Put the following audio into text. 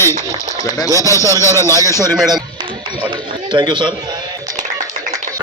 Gopal sir గారు, Nageswari madam. Thank you sir.